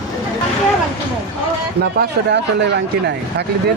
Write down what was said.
না, 500 টাকা আসলে বাকি নাই, থাকলে দিয়ে।